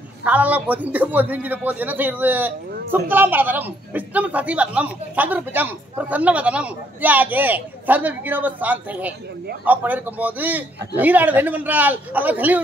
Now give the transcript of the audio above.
காலெல்லாம் பொதிந்து போது வீங்கிட்டு போது என்ன செய்யறது? சுக்லாம் பரதரம் விஷ்ணு சசிவர்ணம் சதுர்புஜம் பிரசன்னவதனம் தியாகே சர்வ விக்னோப சாந்தகே. அப்படி இருக்கும்போது நீராட வேண்டும் என்றால் அவர் தெளிவு.